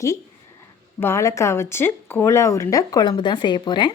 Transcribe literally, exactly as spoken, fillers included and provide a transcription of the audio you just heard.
வாழைக்காய் வச்சு கோலா உருண்டை குழம்பு தான் செய்ய போகிறேன்.